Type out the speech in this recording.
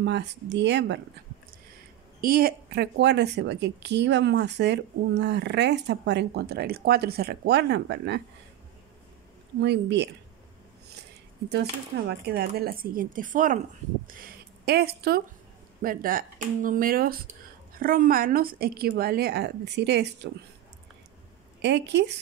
Más 10, ¿verdad? Y recuérdense que aquí vamos a hacer una resta para encontrar el 4, ¿se recuerdan, verdad? Muy bien. Entonces me va a quedar de la siguiente forma. Esto, ¿verdad? En números romanos equivale a decir esto. X.